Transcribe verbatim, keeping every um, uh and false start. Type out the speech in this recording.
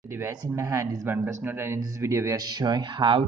The device in my hand is OnePlus Nord, and in this video we are showing how.